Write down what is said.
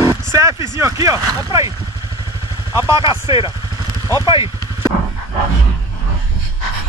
CFzinho aqui, ó. Ó pra aí. A bagaceira. Ó pra aí.